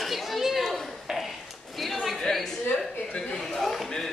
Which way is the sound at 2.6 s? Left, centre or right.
Left.